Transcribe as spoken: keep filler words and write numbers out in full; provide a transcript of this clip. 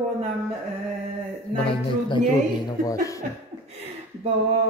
Nam e, najtrudniej, naj, najtrudniej, no właśnie. Bo